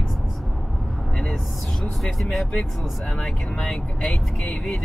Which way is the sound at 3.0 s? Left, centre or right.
Left.